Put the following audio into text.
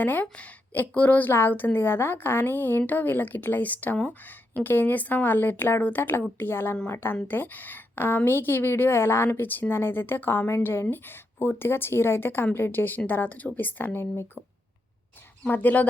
ఎక్కువ రోజులు ఆగుతుంది కదా, కానీ ఏంటో వీళ్ళకి ఇట్లా ఇష్టము. ఇంకేం చేస్తాం, వాళ్ళు ఎట్లా అడిగితే అట్లా కుట్టియాలన్నమాట, అంతే. మీకు ఈ వీడియో ఎలా అనిపించింది అనేది అయితే కామెంట్ చేయండి. పూర్తిగా చీర అయితే కంప్లీట్ చేసిన తర్వాత చూపిస్తాను నేను మీకు. మధ్యలో.